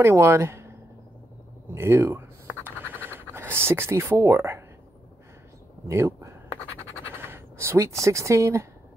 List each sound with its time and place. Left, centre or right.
0.0 s speech: right
1.7 s scratch: right
5.9 s speech: right